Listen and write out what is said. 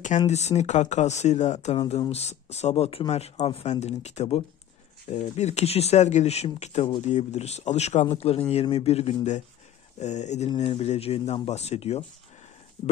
Kendisini KK'sıyla tanıdığımız Saba Tümer hanımefendinin kitabı. Bir kişisel gelişim kitabı diyebiliriz. Alışkanlıkların 21 günde edinilebileceğinden bahsediyor.